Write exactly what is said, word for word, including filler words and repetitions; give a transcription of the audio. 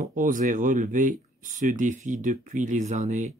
Osé relever ce défi depuis les années.